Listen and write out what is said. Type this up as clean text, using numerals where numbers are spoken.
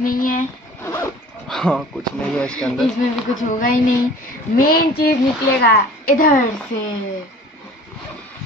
नहीं है। हाँ, कुछ नहीं है इसके अंदर। इसमें भी कुछ होगा ही नहीं। मेन चीज निकलेगा इधर से।